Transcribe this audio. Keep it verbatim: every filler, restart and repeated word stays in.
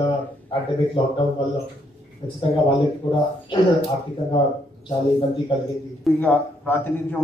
Pandemic lockdown వల్ల ఖచ్చితంగా వాళ్ళకి కూడా ఆర్థికంగా చాలా ఇబ్బంది కలిగింది. ప్రాతినిధ్యం.